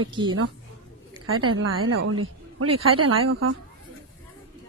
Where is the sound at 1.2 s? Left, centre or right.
Right.